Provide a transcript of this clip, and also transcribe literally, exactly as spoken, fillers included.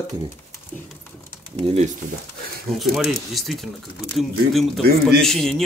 Не лезь туда. Ну, смотри, действительно, как бы дым, дым, дым, там в помещении нет.